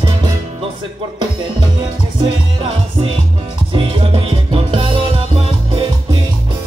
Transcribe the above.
No sé por qué tenía que ser así, si yo había encontrado la paz en ti.